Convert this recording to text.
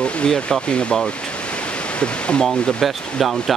We are talking about among the best downtown.